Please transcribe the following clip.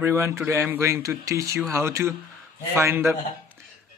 Everyone, today I am going to teach you how to find the